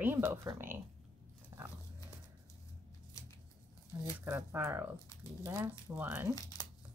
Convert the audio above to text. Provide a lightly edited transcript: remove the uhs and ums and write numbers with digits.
Rainbow for me. So I'm just gonna borrow the last one.